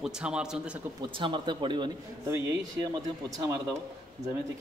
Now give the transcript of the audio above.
ପୋଛା ମାରୁଛନ୍ତି, ତାକୁ ପୋଛା ମାରିତେ ପଡ଼ିବନି। ତେବେ ଏଇ ସିଏ ମଧ୍ୟ ପୋଛା ମାରିଦେବ ଯେମିତିକି।